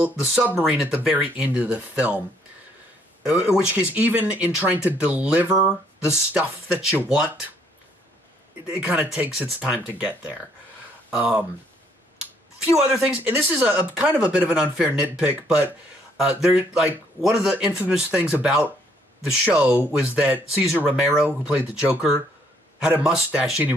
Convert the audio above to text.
The submarine at the very end of the film. In which case, even in trying to deliver the stuff that you want, it kind of takes its time to get there. Few other things, and this is a kind of a bit of an unfair nitpick, but they're like one of the infamous things about the show was that Cesar Romero, who played the Joker, had a mustache and he